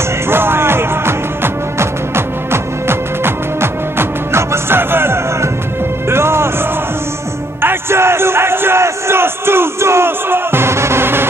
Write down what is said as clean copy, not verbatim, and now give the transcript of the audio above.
Pride. Number 7. Lost. Ashes to ashes, dust to dust.